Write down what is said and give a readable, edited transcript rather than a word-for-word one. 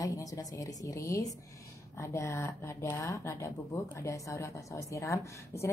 Ini sudah saya iris-iris. Ada lada, lada bubuk, ada sauri atau saus tiram. Di sini.